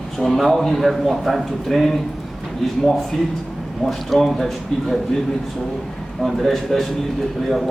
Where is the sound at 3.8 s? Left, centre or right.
Centre.